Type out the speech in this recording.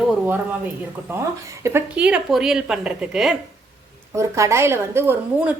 ஒரு ஓரமாகவே இருக்கட்டும். இப்போ கீரை பொரியல் பண்ணுறதுக்கு ஒரு கடாயில் வந்து ஒரு 3